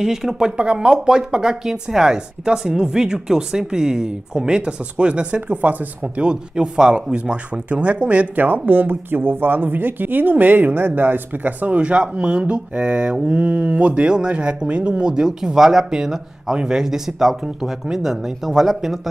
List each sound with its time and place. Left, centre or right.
0.0 s speech: centre
0.5 s speech: right
6.2 s speech: centre
8.6 s speech: right; by 18.9 s centre